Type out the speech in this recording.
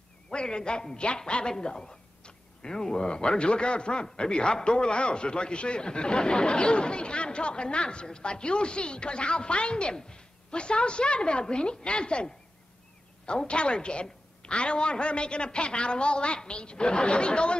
Where did that jackrabbit go? You know, why don't you look out front? Maybe he hopped over the house, just like you said. You think I'm talking nonsense, but you'll see, because I'll find him. What's all shouting about, Granny? Nothing. Don't tell her, Jed. I don't want her making a pet out of all that meat. He'll be going.